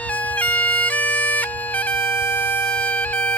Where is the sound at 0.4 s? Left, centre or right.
Left.